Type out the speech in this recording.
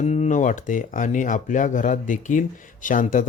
वाटते आणि आपल्या घरात देखील शांतता.